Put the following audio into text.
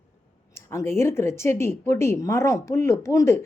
அங்கே இருக்கிற செடி கொடி மரம் புல் பூண்டு.